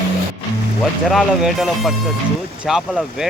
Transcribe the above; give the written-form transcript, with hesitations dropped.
వజ్రాల వేటలో పట్టొచ్చు, చేపల వేట.